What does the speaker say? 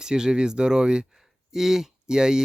Всі живі, здорові. І я її.